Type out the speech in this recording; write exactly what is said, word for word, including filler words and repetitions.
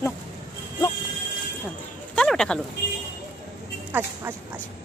No no, खा लो बेटा, खा लो, आजा आजा आजा।